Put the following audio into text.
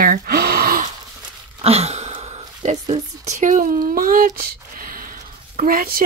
This is too much. Gretchen.